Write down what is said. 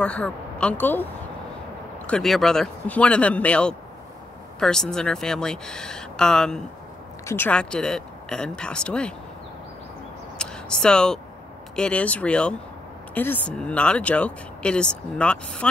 Her uncle, could be her brother, one of the male persons in her family, contracted it and passed away. So it is real. It is not a joke. It is not funny.